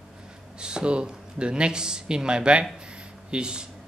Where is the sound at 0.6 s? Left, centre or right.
Centre.